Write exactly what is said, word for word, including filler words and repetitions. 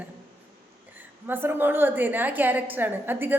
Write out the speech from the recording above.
മസറുമോളും അത് തന്നെ, ആ ക്യാരക്ടറാണ് അധികം.